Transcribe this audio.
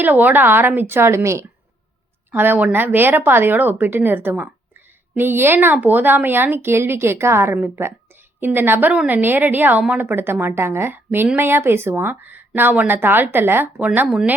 ஓட ஆரம்பித்தாலுமே அவன் உன்னை வேற பாதையோட ஒப்பிட்டு நிறுத்துவான். நீ ஏன் நான் போதாமையான்னு கேள்வி கேட்க ஆரம்பிப்ப. இந்த நபர் உன்னை நேரடியாக அவமானப்படுத்த மாட்டாங்க, மென்மையாக பேசுவான். நான் உன்னை தாழ்த்தலை, உன்னை முன்னே.